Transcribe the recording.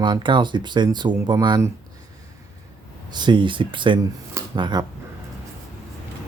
มาณ 90 เซนสูงประมาณ 40 เซนนะครับ